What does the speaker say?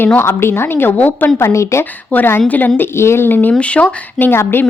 வேணும் அப்படின்னா நீங்கள் ஓப்பன் பண்ணிவிட்டு ஒரு 5லேருந்து 7 நிமிஷம் நீங்கள் அப்படியே.